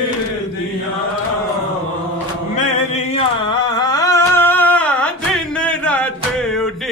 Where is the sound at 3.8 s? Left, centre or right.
Centre.